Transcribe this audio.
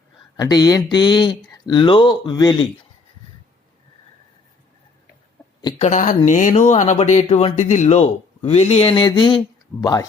అంటే ఏంటి? లో వెలి. ఇక్కడ నేను అనబడేటువంటిది లో, వెలి అనేది బాహ్యం.